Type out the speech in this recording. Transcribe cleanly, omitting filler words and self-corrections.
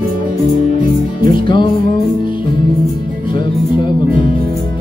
Just call Lonesome 77.